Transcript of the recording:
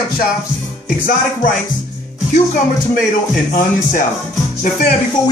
Chops, exotic rice, cucumber, tomato, and onion salad. Now fam, before we